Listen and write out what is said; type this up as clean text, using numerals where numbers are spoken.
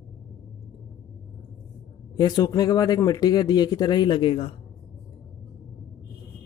ये सूखने के बाद एक मिट्टी के दिए की तरह ही लगेगा।